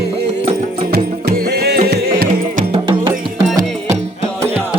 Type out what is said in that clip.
রইলা রে।